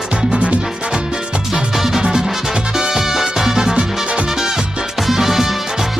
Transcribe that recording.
(no speech)